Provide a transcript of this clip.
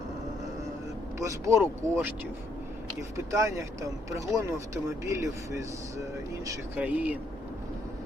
По збору коштів, і в питаннях там пригону автомобілів із інших країн.